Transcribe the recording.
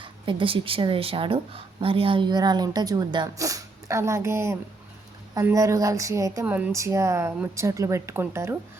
పెద్ద శిక్ష వేశాడు. మరి ఆ వివరాలు ఏంటో చూద్దాం. అలాగే అందరూ కలిసి అయితే మంచిగా ముచ్చట్లు పెట్టుకుంటారు.